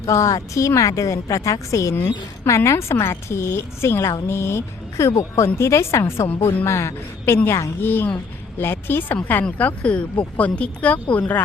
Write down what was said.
ก็ที่มาเดินประทักษิณมานั่งสมาธิสิ่งเหล่านี้คือบุคคลที่ได้สั่งสมบุญมาเป็นอย่างยิ่ง และที่สำคัญก็คือบุคคลที่เกื้อกูลเรา